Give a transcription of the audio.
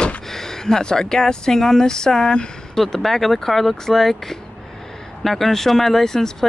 That's our gas tank on this side. What the back of the car looks like. Not going to show my license plate.